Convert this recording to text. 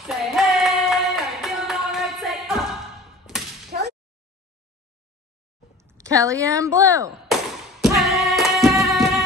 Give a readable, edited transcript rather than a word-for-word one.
Say hey, are you feeling all right? Say up. Kelly and Blue. Hey.